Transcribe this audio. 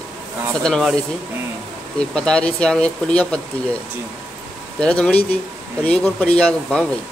सतनवाड़ी से। तो पतारी से आगे एक पुलिया पत्ती है जी। पहले तो मुड़ी थी, पर एक और पुलिया वहाँ गई।